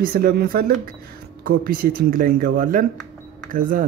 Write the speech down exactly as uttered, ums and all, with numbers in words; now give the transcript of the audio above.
ስለምንፈልግ copy setting ላይ እንገባለን። ከዛ።